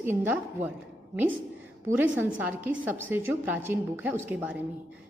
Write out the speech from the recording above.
In the world, means पूरे संसार की सबसे जो प्राचीन बुक है उसके बारे में।